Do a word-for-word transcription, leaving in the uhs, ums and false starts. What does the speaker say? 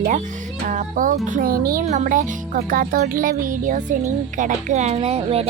അപ്പോൾ ഇനിയും നമ്മുടെ കൊക്കാത്തോട്ടിലെ വീഡിയോസ് ഇനിയും കിടക്കുകയാണ്. വരാൻ.